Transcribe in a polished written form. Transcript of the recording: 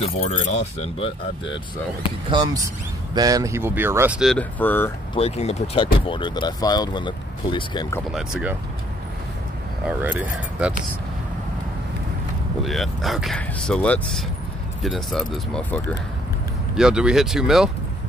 Order in Austin, but I did. So if he comes, then he will be arrested for breaking the protective order that I filed when the police came a couple nights ago. Alrighty, that's really it. Okay, so let's get inside this motherfucker. Yo, did we hit 2 mil?